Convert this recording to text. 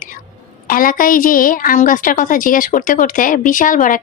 এলাকায় যেয়ে আম গাছটার কথা জিজ্ঞেস করতে করতে বিশাল বড়।